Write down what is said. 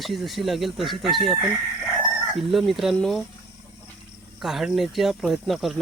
जशी जशी लागेल तशी तशी आपण पिल्लं मित्रांनो काढण्याचा प्रयत्न करणार.